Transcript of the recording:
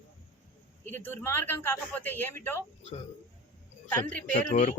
ఇది దుర్మార్గం కాకపోతే ఏమిటో? తండ్రి పేరుని.